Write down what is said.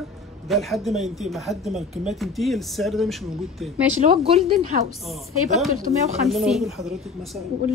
ده لحد ما ينتهي، لحد ما الكمية تنتهي السعر ده مش موجود تاني. ماشي، اللي هو ال Golden House. هيبقى ب ده واللي أنا 350. وريته لحضرتك مثلا.